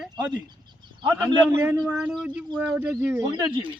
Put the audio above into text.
అది అందం లేకుండా లేని వాడు ఒకటే జీవి. ఒకటే జీవి.